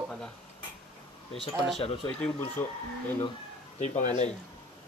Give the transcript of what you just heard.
Pala. May isa pala siya. So ito yung bunso. Ayun, no? Ito yung panganay.